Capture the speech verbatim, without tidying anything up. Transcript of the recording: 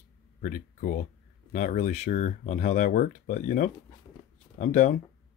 Pretty cool. Not really sure on how that worked, but you know, I'm down.